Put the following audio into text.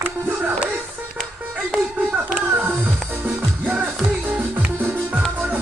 Y otra vez, el Dipi Papá. Y ahora sí, vámonos.